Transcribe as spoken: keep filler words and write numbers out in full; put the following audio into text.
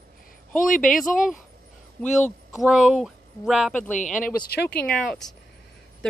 Holy basil will grow rapidly, and it was choking out the